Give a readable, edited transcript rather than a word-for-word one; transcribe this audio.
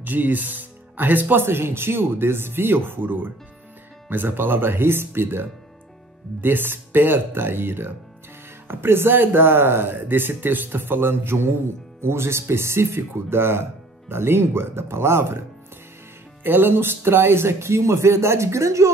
Diz: a resposta gentil desvia o furor, mas a palavra ríspida desperta a ira. Apesar desse texto estar falando de um uso específico da língua, da palavra, ela nos traz aqui uma verdade grandiosa.